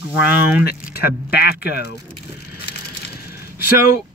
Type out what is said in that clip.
Grown tobacco. So,